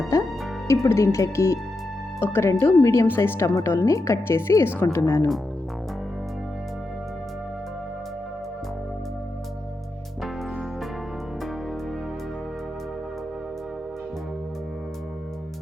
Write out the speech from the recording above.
ఇప్పుడు దీంట్లోకి ఒక 2 మీడియం సైజ్ టమాటోల్ని కట్ చేసి వేసుకుంటున్నాను.